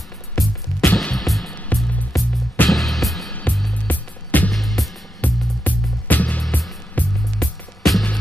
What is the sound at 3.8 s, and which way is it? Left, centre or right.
Music, left.